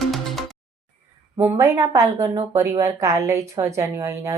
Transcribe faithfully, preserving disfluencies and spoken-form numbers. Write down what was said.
મુંબઈના પાલઘરનો પરિવાર કાર લઈ છ જાન્યુઆરીના.